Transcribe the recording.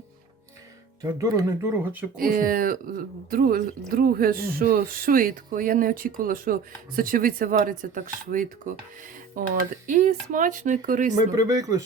Та дорого, недорого, це вкусно. Друге, що швидко. Я не очікувала, що сочевиця вариться так швидко. От. І смачно, і корисно. Ми привикли.